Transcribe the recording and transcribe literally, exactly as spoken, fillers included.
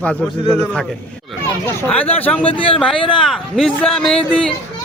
হেফাজতের জন্য থাকে। হায়দার সাংবাদিকের ভাইয়েরা, মির্জা মেহেদি।